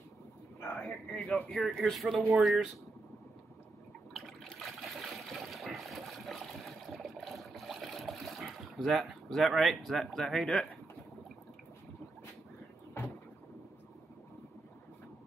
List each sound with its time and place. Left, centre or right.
0.6 s a sound: left
0.8 s speech: centre
1.7 s speech: centre
4.1 s water: centre